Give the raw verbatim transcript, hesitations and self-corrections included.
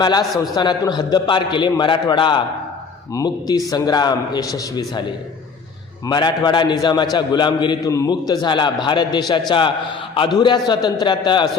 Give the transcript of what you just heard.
मला संस्थानातून हद्दपार केले. मराठवाडा मुक्ती संग्राम यशस्वी झाले. मराठवाडा निजामाच्या गुलामगिरीतून मुक्त झाला. भारत देशाच्या अधुऱ्या स्वातंत्र्यात.